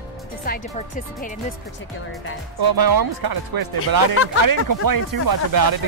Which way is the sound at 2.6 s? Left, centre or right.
Right.